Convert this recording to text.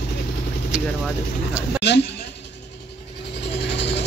पट्टी करवा दे उसकी।